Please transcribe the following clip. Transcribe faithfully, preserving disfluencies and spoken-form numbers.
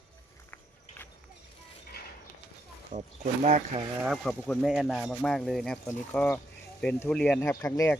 ขอบคุณมากครับ ขอบคุณแม่แอนนามากๆเลยนะครับ ตอนนี้ก็เป็นทุเรียนนะครับครั้งแรก